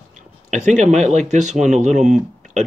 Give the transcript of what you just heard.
I think I might like this one a little,